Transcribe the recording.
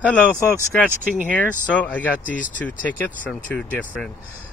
Hello folks, Scratch King here. So I got these two tickets from two different